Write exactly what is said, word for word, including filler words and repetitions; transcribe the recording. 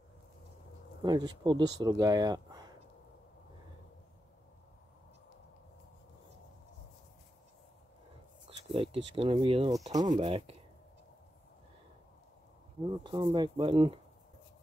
I just pulled this little guy out. Looks like it's gonna be a little tombac. Little tombac button.